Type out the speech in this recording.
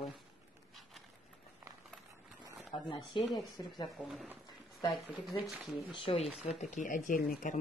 Одна серия с рюкзаком. Кстати, рюкзачки. Еще есть вот такие отдельные карманы.